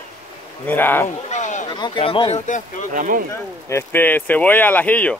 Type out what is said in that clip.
Mira. Ramón. Ramón. Cebolla al ajillo.